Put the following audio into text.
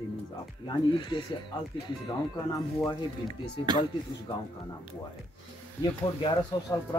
Means up, यानी इल्ते से अल्तित इस गांव का नाम हुआ है, बिल्ते से बल्तित उस गांव का नाम हुआ है। ये फोर्ट 1100 साल पुराना।